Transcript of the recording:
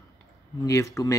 You have to make.